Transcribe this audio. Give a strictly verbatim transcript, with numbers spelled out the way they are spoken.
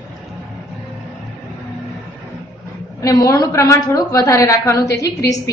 અને મોણનું પ્રમાણ થોડુંક વધારે રાખવાનું, તેથી ક્રિસ્પી.